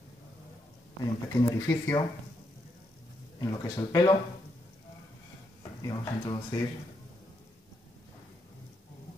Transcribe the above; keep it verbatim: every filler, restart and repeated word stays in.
Hay un pequeño orificio en lo que es el pelo y vamos a introducir.